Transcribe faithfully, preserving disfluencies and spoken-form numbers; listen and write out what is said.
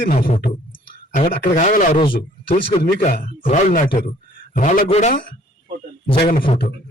నా ఫోటో. అక్కడ అక్కడ కాగల ఆ రోజు తెలుసు కదా మీకు, రాళ్ళు నాటారు, రాళ్ళకు కూడా జగన్ ఫోటో.